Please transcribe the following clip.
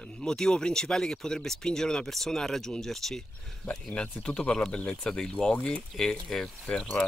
Motivo principale che potrebbe spingere una persona a raggiungerci? Beh, innanzitutto per la bellezza dei luoghi e per